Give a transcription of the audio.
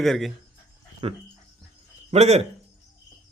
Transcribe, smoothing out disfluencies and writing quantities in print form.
കയറി, ഇവിടെ കയറി.